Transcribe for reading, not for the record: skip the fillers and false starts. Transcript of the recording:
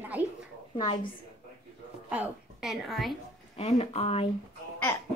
Knife? Knives. Oh, N-I? N-I.